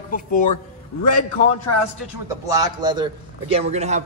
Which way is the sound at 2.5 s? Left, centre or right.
Centre.